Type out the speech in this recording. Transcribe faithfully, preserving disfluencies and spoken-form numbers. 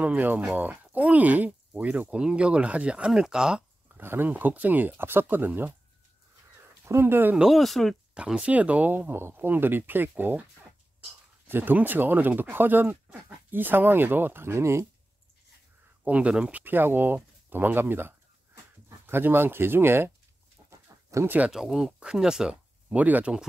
놓으면 뭐 꽁이 오히려 공격을 하지 않을까 라는 걱정이 앞섰거든요. 그런데 넣었을 당시에도 뭐 꽁들이 피했고, 이제 덩치가 어느 정도 커진 이 상황에도 당연히 꽁들은 피하고 도망갑니다. 하지만 개 중에 덩치가 조금 큰 녀석, 머리가 좀